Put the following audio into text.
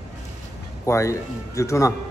ကွၢ် YouTube နီၤ.